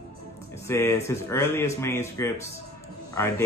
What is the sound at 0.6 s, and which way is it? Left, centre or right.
Speech, centre.